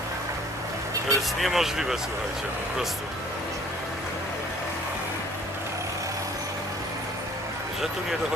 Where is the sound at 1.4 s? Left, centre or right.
Centre.